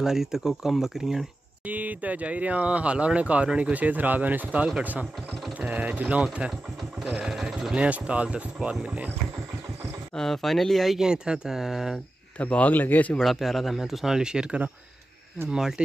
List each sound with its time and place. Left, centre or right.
0.0 s speech: centre
1.7 s speech: right
7.0 s speech: centre
7.7 s speech: right
10.1 s speech: centre
11.0 s speech: centre
12.4 s speech: left
13.2 s speech: centre